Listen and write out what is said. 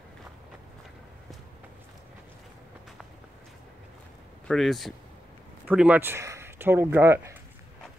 Pretty much total gut.